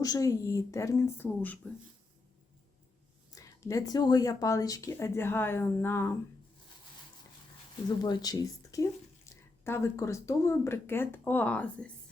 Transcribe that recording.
Її термін служби. Для цього я палички одягаю на зубочистки та використовую брикет Оазис.